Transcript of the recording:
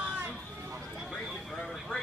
Break it, bro.